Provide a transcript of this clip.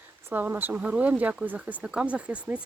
Слава нашим героям, дякую захисникам, захисницям.